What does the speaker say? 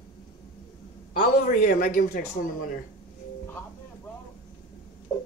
I'm over here. My gamertag's Foreman Winner. Hop in, bro.